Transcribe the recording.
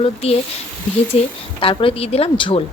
হলুদ দিয়ে ভেজে তারপরে দিয়ে দিলাম ঝোল।